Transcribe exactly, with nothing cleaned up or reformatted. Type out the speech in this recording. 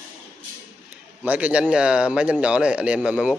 Mấy cái nhánh mấy nhánh nhỏ này anh em mà mai mốt.